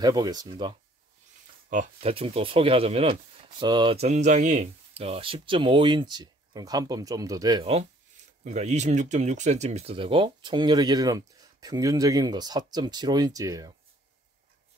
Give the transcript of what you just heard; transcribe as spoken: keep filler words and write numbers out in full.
해보겠습니다. 어, 대충 또 소개하자면은 어, 전장이 어, 십 점 오 인치, 그러니까 한 뼘 좀 더 돼요. 그러니까 이십육 점 육 센티미터 되고 총열의 길이는 평균적인 거 사 점 칠오 인치예요.